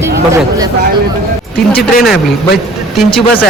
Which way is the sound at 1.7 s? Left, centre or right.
Left.